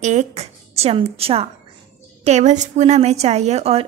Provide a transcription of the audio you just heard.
1 चमचा, table spoon हमें चाहिए और।